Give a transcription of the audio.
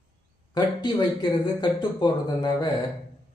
கட்டி வைக்கிறது, கட்டு போடுறதுனாவே.